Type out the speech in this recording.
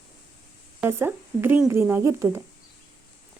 ಸಹ green green ಆಗಿರ್ತದೆ.